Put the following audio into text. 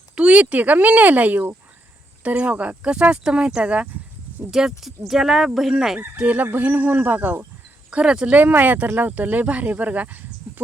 तू येते का मी न्यायला येऊ? तर हो का, कसं असतं माहिती आहे का, ज्याला बहीण नाही त्याला बहीण होऊन बघावं. खरंच लय माया तर लावतं, लय भारी बरं का.